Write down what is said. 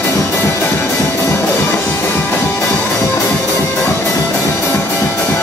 (no speech)